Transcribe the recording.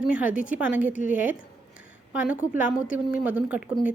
मी हळदीची पानं घेतलेली आहेत. पानं खूप लांब होती म्हणून मी मधून कट करून घेतली.